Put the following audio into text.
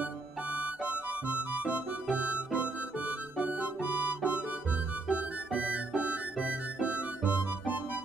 (no speech)